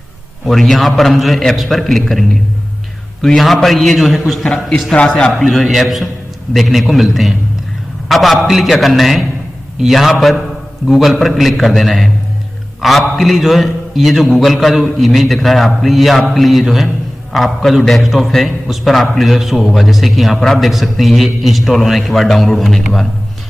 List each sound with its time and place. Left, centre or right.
0.5 s a man's voice: centre
4.5 s a man's voice: centre
5.4 s a man's voice: centre